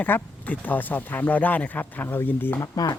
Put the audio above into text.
นะครับ ติดต่อสอบถามเราได้นะครับ ทางเรายินดีมากๆ